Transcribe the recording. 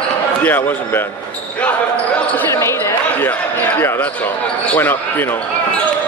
Yeah, it wasn't bad. You should have made it. Yeah, that's all. Went up, you know.